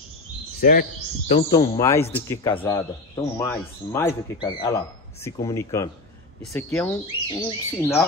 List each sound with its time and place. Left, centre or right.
0.6 s speech: left
1.3 s a man's voice: left